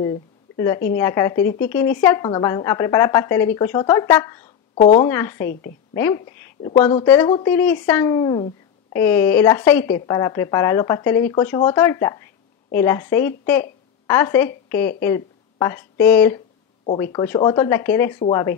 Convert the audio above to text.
La característica inicial cuando van a preparar pasteles, bizcochos o torta con aceite. ¿Ven? Cuando ustedes utilizan el aceite para preparar los pasteles, bizcochos o torta, el aceite hace que el pastel o bizcocho o torta quede suave.